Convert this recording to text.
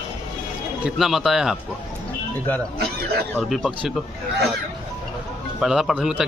कितना मत आया है आपको? 11। और विपक्षी को? पहला प्राथमिकता।